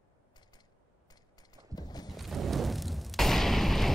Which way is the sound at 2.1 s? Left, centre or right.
Centre.